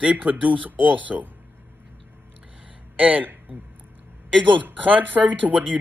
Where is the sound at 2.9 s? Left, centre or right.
Right.